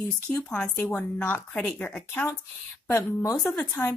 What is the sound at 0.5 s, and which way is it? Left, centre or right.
A woman's voice, left.